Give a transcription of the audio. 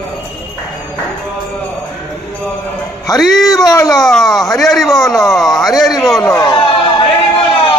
Hari ବୋଲ, ହରି ହରି ବୋଲ, ହରି ହରି ବୋଲ।